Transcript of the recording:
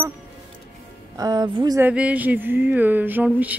Vous avez, j'ai vu Jean-Louis.